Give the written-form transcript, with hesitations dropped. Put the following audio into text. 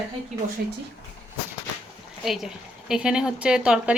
দেখাই কি বসাইছি। এই যে এখানে হচ্ছে তরকারি।